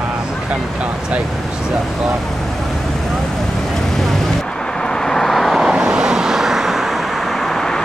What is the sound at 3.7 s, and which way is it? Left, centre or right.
Vehicle, centre.